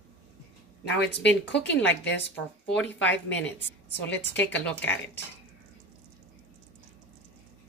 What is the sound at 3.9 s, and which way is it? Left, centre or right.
Speech, left.